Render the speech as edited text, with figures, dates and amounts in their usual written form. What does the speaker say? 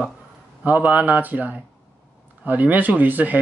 然后把它拿起来，好，里面树体是黑。